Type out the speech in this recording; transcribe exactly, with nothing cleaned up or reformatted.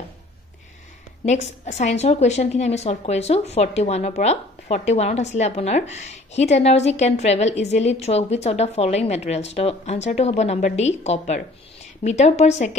Next ছায়েন্সৰ কুৱেশ্যনখিনি আমি solve কৰিছোঁ forty ওৱানৰ পৰা। ফৰ্টি ওৱানত আছিলে আপোনাৰ, "Heat energy can travel easily through which of the following materials?" তো আনচাৰটো হ'ব number D, copper. Meter per second.